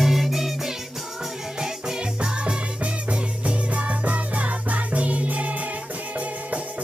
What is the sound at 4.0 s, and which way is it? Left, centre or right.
Music, right.